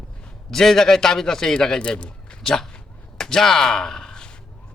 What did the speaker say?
যে জায়গায় তাবিজ আছে এই জায়গায় যাইব। যা যা।